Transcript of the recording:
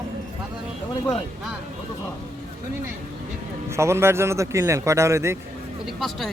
স্বপন ভাইয়ের জন্য তো কিনলেন, কয়টা হলো এদিক? ওদিক পাঁচটা।